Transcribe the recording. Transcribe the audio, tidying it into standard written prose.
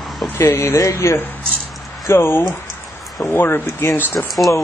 Okay, there you go. The water begins to flow.